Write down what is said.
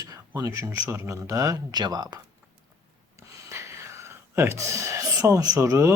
13. Sorunun da cevabı. Evet, son soru.